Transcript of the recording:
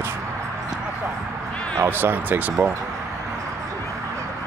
Outside takes the ball.